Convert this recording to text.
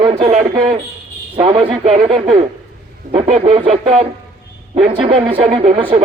सर्वांचे लाडके सामाजिक कार्यकर्ते दीपक भाऊ जगताप यांची पण निशाणी धनुष्य.